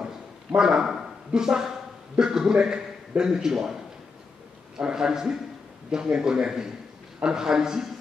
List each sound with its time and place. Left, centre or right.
0.6 s a man's voice: centre